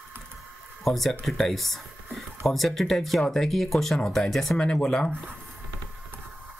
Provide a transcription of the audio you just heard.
Objective types. Objective type क्या होता है कि ये क्वेश्चन होता है, जैसे मैंने बोला।